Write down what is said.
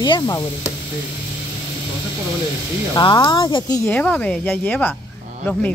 10, Mauri. Sí. Entonces por eso le decía. Ah, y aquí lleva, ve, ya lleva. Los